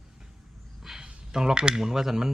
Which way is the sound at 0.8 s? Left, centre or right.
Centre.